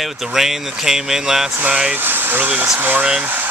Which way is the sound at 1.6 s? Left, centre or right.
Centre.